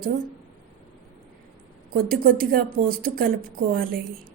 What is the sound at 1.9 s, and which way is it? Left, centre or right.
Speech, right.